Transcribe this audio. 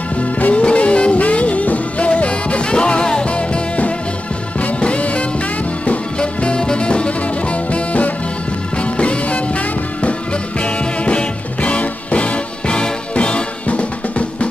Ooh, yeah, it's all right.